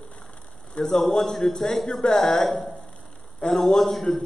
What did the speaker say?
is I want you to take your bag and I want you to